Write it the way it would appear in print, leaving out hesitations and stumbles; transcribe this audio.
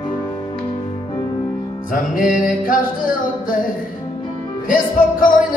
Zamienię każdy oddech w niespokojny.